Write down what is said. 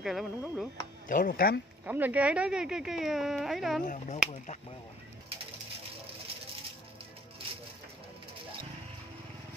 Cái là mình không đốt được. Chỗ nào cắm? Cắm lên cái ấy đó, cái ấy đó anh. Đốt lên tắt bao.